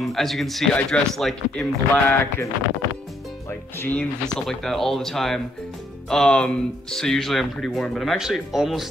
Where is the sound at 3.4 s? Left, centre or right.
Left.